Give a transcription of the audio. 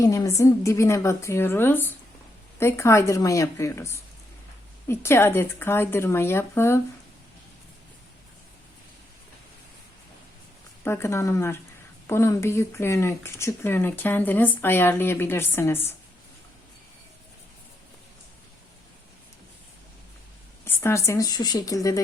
İğnemizin dibine batıyoruz ve kaydırma yapıyoruz. 2 adet kaydırma yapıp bakın hanımlar, bunun büyüklüğünü küçüklüğünü kendiniz ayarlayabilirsiniz. İsterseniz şu şekilde de